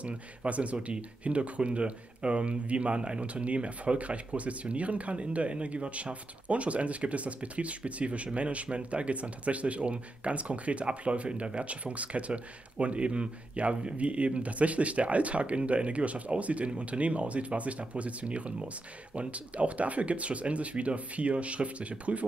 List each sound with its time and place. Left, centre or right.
0.0 s speech: right